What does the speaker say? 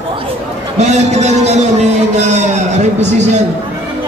Bayad kita ning ano, ning ring physician.